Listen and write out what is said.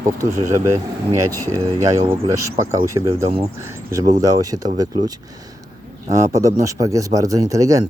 Powtórzy, żeby mieć jajo w ogóle szpaka u siebie w domu, żeby udało się to wykluć. A podobno szpak jest bardzo inteligentny.